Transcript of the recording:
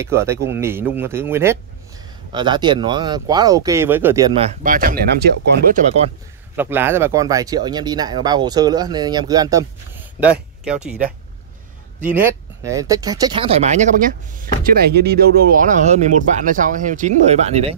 Cửa tay cung nỉ nung các thứ nguyên hết. Giá tiền nó quá là ok với cửa tiền mà 305 triệu còn bớt cho bà con. Lọc lá cho bà con vài triệu anh em đi lại nó bao hồ sơ nữa nên anh em cứ an tâm. Đây, keo chỉ đây. Zin hết. Đấy, check hãng thoải mái nhé các bác nhé. Chiếc này như đi đâu đâu đó là hơn 11 vạn hay sao, hay 9 10 vạn gì đấy.